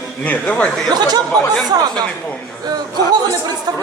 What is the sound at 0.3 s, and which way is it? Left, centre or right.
Speech, centre.